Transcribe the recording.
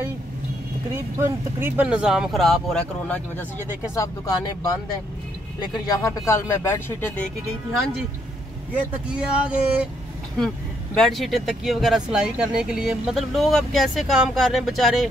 तकरीबन तकरीबन निज़ाम ख़राब हो रहा है कोरोना की वजह से। ये देखें, सब दुकानें बंद हैं, लेकिन यहाँ पे कल मैं बेड शीटें दे के गई थी। हाँ जी, ये तकिए आ गए। बेड शीटें, तकिए वगैरह सिलाई करने के लिए। मतलब लोग अब कैसे काम कर रहे हैं बेचारे।